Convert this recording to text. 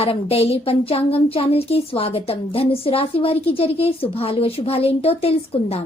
Daily పంచాంగం channel కి స్వాగతం. ధనుసు రాశి వారికి జరిగే శుభాలు అశుభాలేంటో తెలుసుకుందాం.